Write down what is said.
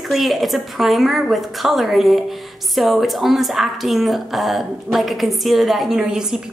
Basically, it's a primer with color in it, so it's almost acting like a concealer that, you know, you see people.